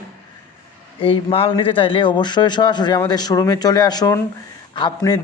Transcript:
এই মাল নিতে চাইলে অবশ্যই সরাসরি আমাদের শোরুমে চলে আসুন। আপনি।